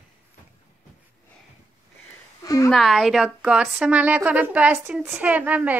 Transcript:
Nej, det var godt, så mangler jeg kun at børste dine tænder med.